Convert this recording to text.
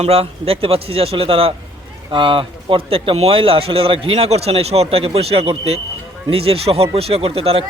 আমরা দেখতে পাচ্ছি যে আসলে তারা প্রত্যেকটা ময়লা আসলে তারা ঘৃণা করছে না এই শহরটাকে পরিষ্কার করতে, নিজের শহর পরিষ্কার করতে তারা।